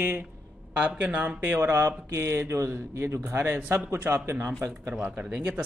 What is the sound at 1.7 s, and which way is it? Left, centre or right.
Speech, right.